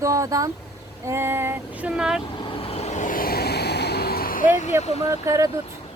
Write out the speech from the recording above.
Doğadan. Şunlar ev yapımı karadut.